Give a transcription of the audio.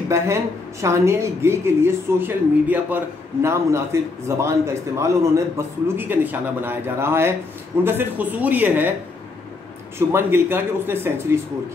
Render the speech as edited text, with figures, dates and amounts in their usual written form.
बहन शाहनेल गिल के लिए सोशल मीडिया पर नामुनासिब ज़बान का इस्तेमाल और उन्हें बदसलूकी का निशाना बनाया जा रहा है। उनका सिर्फ कसूर ये है शुभमन गिल का कि उसने सेंचुरी स्कोर की।